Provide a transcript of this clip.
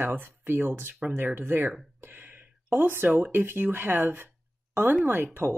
Fields from there to there. Also, if you have unlike poles,